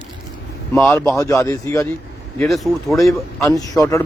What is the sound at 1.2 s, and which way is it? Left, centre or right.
Speech, centre.